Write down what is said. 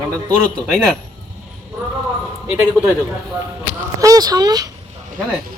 বাগানটা তোরও তো, তাই না? এটাকে কোথায় দেবো? ওই যে সামনে। এখানে।